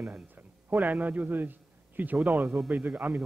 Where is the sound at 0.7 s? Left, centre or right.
Right.